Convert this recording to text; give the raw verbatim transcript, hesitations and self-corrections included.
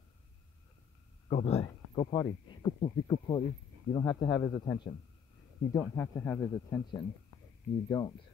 Go play. Go potty. Go potty. Go potty. You don't have to have his attention. You don't have to have his attention. You don't.